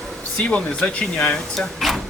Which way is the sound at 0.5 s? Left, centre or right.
Centre.